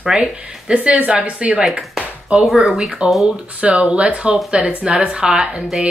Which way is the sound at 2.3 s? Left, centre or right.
Centre.